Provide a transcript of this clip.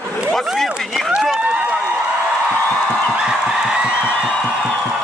Освіти ніхто не знає.